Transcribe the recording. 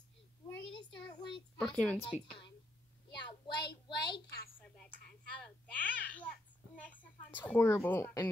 We're gonna start when it's past our Brookhaven speak. bedtime. Yeah, way, way past our bedtime. How about that? Yep. Next up on It's horrible. And